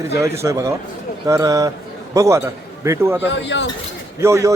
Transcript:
जेवायची सोय बघावं. तर बघू आता, भेटू आता. यो यो.